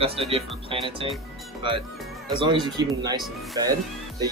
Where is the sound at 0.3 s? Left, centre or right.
Centre.